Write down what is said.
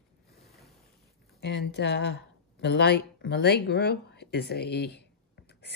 And Milagro is a